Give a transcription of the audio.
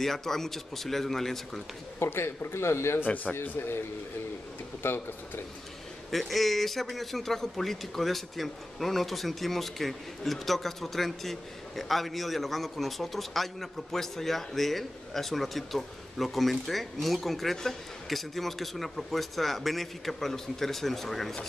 Hay muchas posibilidades de una alianza con el PRI. ¿Por qué la alianza si es el diputado Castro Trenti? Se ha venido haciendo un trabajo político de hace tiempo, ¿no? Nosotros sentimos que el diputado Castro Trenti ha venido dialogando con nosotros. Hay una propuesta ya de él, hace un ratito lo comenté, muy concreta, que sentimos que es una propuesta benéfica para los intereses de nuestra organización.